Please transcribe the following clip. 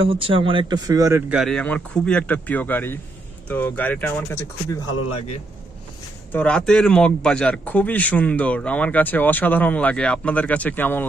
হচ্ছে আমার একটা ফেভারিট গাড়ি, আমার খুবই একটা প্রিয় গাড়ি। তো গাড়িটা আমার কাছে খুবই ভালো লাগে। তো রাতের মগবাজার খুবই সুন্দর, আমার কাছে অসাধারণ লাগে। আপনাদের কাছে কেমন?